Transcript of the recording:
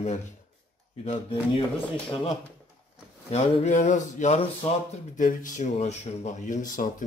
Bir daha deniyoruz inşallah. Yani bir en az yarım saattir bir delik için uğraşıyorum. Bak 20 santim.